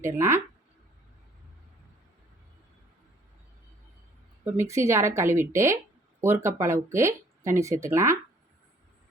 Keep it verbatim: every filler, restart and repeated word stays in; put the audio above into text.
விட்டுடலாம். இப்போ மிக்சி ஜாரை கழுவிட்டு ஒரு கப் அளவுக்கு தண்ணி சேர்த்துக்கலாம்.